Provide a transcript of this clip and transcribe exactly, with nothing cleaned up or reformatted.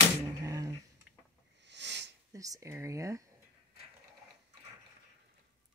We will have this area.